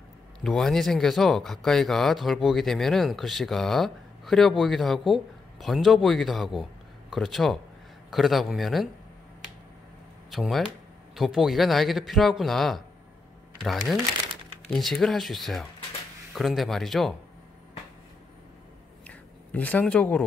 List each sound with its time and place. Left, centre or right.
0.4 s speech: centre
10.3 s speech: centre
19.0 s a sound: centre